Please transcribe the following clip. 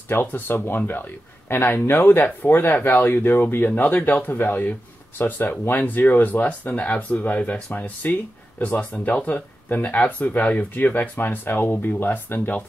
Delta sub 1 value. And I know that for that value there will be another delta value such that when 0 is less than the absolute value of x minus c is less than delta, then the absolute value of g of x minus L will be less than delta.